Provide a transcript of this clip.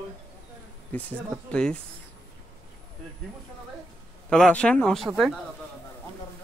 This is the place. দাদা আসেন আমার সাথে।